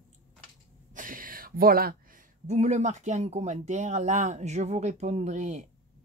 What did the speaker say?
Voilà, vous me le marquez en commentaire. Là, je vous répondrai.